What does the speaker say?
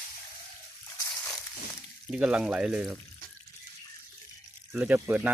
นี่กำลังไหลเลยครับ เราจะเปิดน้ำ